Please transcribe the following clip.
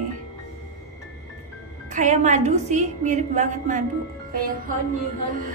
Kayak madu sih, mirip banget madu. Kayak honey honey.